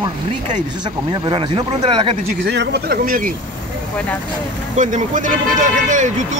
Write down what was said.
Rica y deliciosa comida peruana. Si no, pregúntale a la gente, chiqui. Señora, ¿cómo está la comida aquí? Buenas. Cuénteme un poquito a la gente de YouTube.